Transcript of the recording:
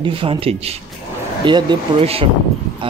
Advantage eya depression.